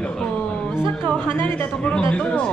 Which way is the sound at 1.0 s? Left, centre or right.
Left.